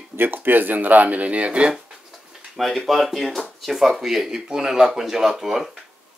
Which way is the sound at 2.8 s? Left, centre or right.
Centre.